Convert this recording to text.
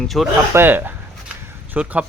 ชุด copper ชุด